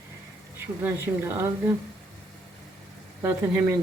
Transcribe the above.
Şuradan şimdi aldım. Zaten hemen.